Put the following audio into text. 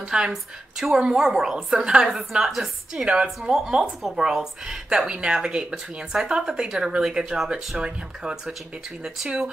Sometimes two or more worlds. Sometimes it's not just, you know, it's multiple worlds that we navigate between. So I thought that they did a really good job at showing him code switching between the two.